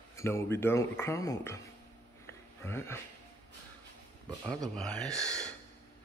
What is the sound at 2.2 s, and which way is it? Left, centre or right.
Sniff, centre.